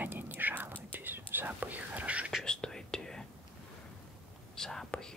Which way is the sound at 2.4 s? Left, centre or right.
Centre.